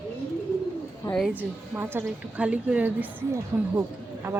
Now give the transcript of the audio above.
আর এই যে মাচাটা একটু খালি করে দিচ্ছি, এখন হোক আবার।